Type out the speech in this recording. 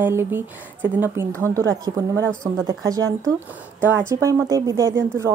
ହେଲେ ବି ସେଦିନ ପିନ୍ଧନ୍ତୁ ରାକ୍ଷୀ ପୂର୍ଣ୍ଣିମାରେ ଆଉ ସୁନ୍ଦର ଦେଖାଯାଆନ୍ତୁ। ତ ଆଜି ପାଇଁ ମୋତେ ବିଦାୟ ଦିଅନ୍ତୁ।